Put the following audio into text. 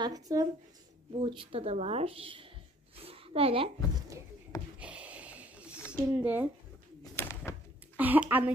Baktım. Bu uçta da var. Böyle. Şimdi. Ana.